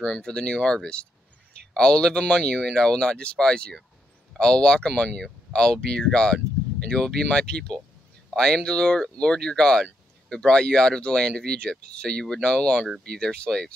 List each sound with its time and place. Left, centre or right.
0.0 s speech: centre